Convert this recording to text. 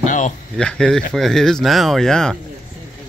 Now. Yeah, it is now, yeah.